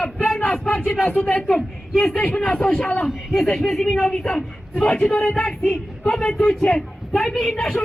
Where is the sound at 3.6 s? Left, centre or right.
Centre.